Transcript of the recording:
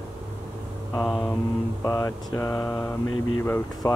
But maybe about